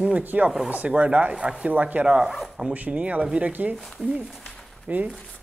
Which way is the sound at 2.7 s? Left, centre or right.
Right.